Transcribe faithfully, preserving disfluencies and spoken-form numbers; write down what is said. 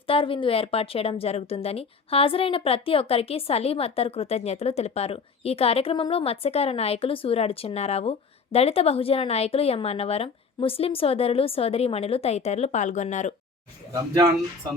ఇఫ్తార్ విందు ఏర్పాటు చేయడం జరుగుతుందని హాజరైన ప్రతి ఒక్కరికి సలీం అత్తర్ కృతజ్ఞతలు తెలిపారు. ఈ కార్యక్రమంలో మత్స్యకార నాయకులు సూరాడు చిన్నారావు, దళిత బహుజన నాయకులు ఎం అన్నవరం, ముస్లిం సోదరులు సోదరీమణులు తదితరులు పాల్గొన్నారు. రంజాన్.